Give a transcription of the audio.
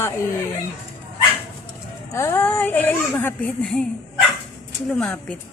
Kain. Ay, ay, ay, lumapit. Lumapit.